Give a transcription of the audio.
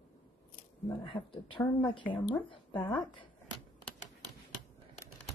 I'm going to have to turn my camera back.